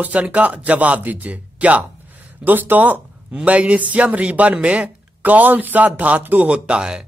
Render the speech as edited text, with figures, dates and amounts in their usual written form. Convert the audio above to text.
Question का जवाब दीजिए। क्या दोस्तों, मैग्नीशियम रिबन में कौन सा धातु होता है?